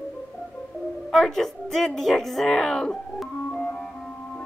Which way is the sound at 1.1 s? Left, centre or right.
Centre.